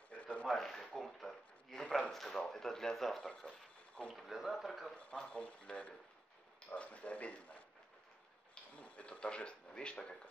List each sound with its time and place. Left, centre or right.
0.1 s a sound: left
0.5 s speech: centre
0.9 s a sound: centre
2.4 s speech: centre
5.3 s speech: left
8.7 s speech: left